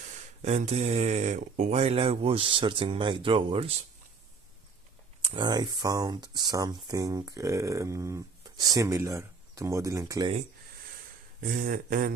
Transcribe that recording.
And while I was searching my drawers, I found something similar to modeling clay, and